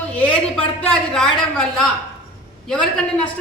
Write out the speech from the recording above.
ఏది పడితే అది రాయడం వల్ల ఎవరికన్నా నష్టం.